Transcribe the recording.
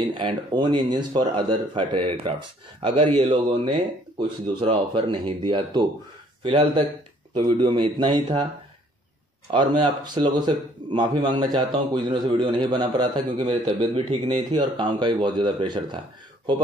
And own engines for other fighter aircrafts, अगर ये लोगों ने कुछ दूसरा ऑफर नहीं दिया तो। फिलहाल तक तो वीडियो में इतना ही था और मैं आपसे लोगों से माफ़ी मांगना चाहता हूँ, कुछ दिनों से वीडियो नहीं बना पा रहा था क्योंकि मेरी तबीयत भी ठीक नहीं थी और काम का भी बहुत ज़्यादा प्रेशर था। होप।